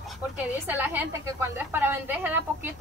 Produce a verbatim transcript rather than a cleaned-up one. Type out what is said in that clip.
Porque dice la gente que cuando es para vender se da poquito.